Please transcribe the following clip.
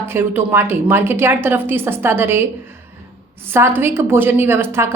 ખેડૂતો માટે માર્કેટયાર્ડ તરફથી સસ્તા દરે સાત્વિક ભોજનની વ્યવસ્થા.